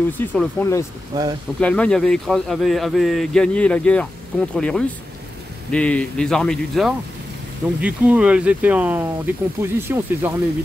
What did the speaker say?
Aussi sur le front de l'Est. Ouais. Donc l'Allemagne avait gagné la guerre contre les Russes, les armées du tsar. Donc du coup, elles étaient en décomposition, ces armées.